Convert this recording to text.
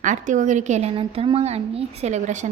आरती वगैरे केल्यानंतर मग आम्ही सेलिब्रेशन.